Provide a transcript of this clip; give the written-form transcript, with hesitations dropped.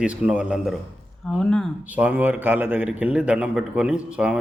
తీసుకున్న వాళ్ళందరూ. అవునా? స్వామివారి కాళ్ళ దగ్గరికి వెళ్ళి దండం పెట్టుకొని స్వామి.